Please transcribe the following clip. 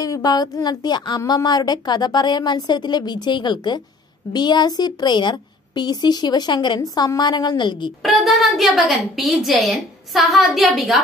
വിഭാഗത്തിൽ നടത്തിയ അമ്മമാരുടെ കഥ പറയൽ മത്സരത്തിലെ വിജയികൾക്ക് BRC trainer PC Sivasankaran സമ്മാനങ്ങൾ നൽകി. പ്രധാനാധ്യാപകൻ P Jayan, സഹാധ്യാപിക.